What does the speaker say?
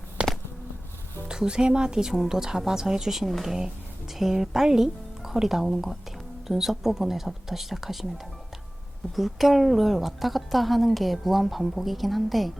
두세 마디 정도 잡아서 해주시는 게 제일 빨리 컬이 나오는 것 같아요. 눈썹 부분에서부터 시작하시면 됩니다. 물결을 왔다 갔다 하는 게 무한 반복이긴 한데.